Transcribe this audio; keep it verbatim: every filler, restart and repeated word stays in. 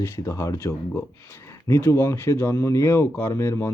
অধিষ্ঠিত হওয়ার যোগ্য। নিচু বংশে জন্ম নিয়েও কর্মের।